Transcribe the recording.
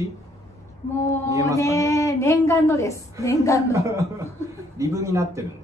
もうね、念願のです。念願の。リブになってるん。